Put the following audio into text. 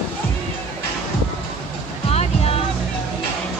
Arya.